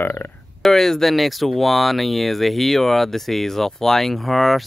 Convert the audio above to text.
Here is the next one is here. This is a flying horse.